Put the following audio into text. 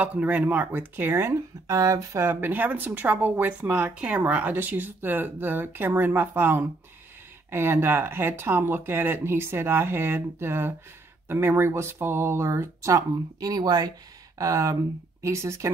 Welcome to Random Art with Karenne. I've been having some trouble with my camera. I just used the camera in my phone, and I had Tom look at it, and he said I had the memory was full or something. Anyway, he says, can